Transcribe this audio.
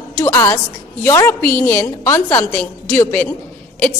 To ask your opinion on something. Do you opine? It's